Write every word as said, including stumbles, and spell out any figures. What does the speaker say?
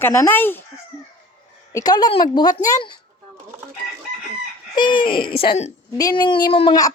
Kananay. Ikaw lang magbuhat niyan. Eh, isan din ang imong mga.